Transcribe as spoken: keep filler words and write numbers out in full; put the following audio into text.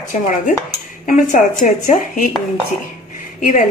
പച്ചമുളക്, നമ്മൾ ചതച്ച് വെച്ച ഈ ഇഞ്ചി, ഇതെല്ലാം.